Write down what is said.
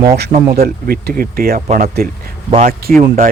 മോഷണം മുതൽ വിറ്റ് കിട്ടിയ പണത്തിൽ ബാക്കിയുണ്ടായ.